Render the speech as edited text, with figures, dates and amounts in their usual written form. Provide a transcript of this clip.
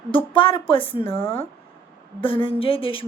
दुपारपासनं Dhananjay Deshmukh.